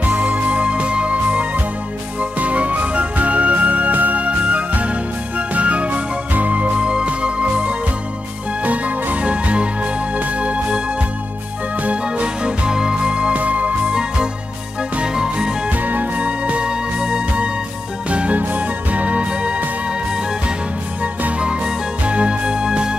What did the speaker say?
(no speech)